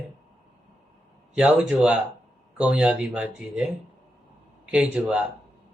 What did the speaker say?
ရာဟုဂြိုဟ်ကကုန်ရာသီမှာတည်တယ်။ကိတ်ဂြိုဟ်က